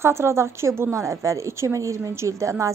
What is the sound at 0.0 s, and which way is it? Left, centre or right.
A woman's voice, right.